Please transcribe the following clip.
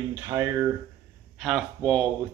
Entire half wall with